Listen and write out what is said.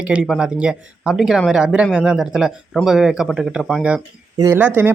கேலி பண்ணாதீங்க அப்படிங்கிற மாதிரி அபிராமி வந்து அந்த இடத்துல ரொம்பவே வெக்கப்பட்டுக்கிட்டு இருப்பாங்க. இது எல்லாத்தையுமே.